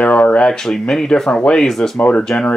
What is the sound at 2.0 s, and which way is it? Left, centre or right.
Speech, left.